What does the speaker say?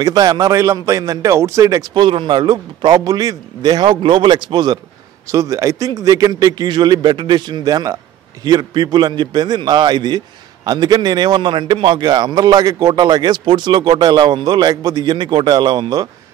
మిగతా ఎన్ఆర్ఐలు అంతా ఏంటంటే out side exposure ఉన్న వాళ్ళు probably they have global exposure. So I think they can take usually better decision than here people అని చెప్పేది నా ఇది. అందుకని నేనేమన్నానంటే మాకు అందరిలాగే కోటాలాగే స్పోర్ట్స్లో కోటా ఎలా ఉందో లేకపోతే ఇవన్నీ కోటా ఎలా ఉందో.